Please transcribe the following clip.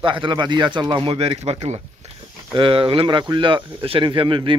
طاحت على بعضياتها، اللهم بارك تبارك الله. غنم راه كلها شارين فيها من بني.